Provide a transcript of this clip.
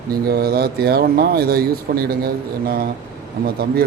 நீங்கள் ஏதாவது தேவைன்னா இதை யூஸ் பண்ணிவிடுங்க. ஏன்னா நம்ம தம்பி.